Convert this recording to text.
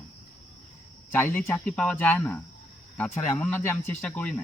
চাইলেই চাকরি পাওয়া যায় না। তাছাড়া এমন না যে আমি চেষ্টা করি না।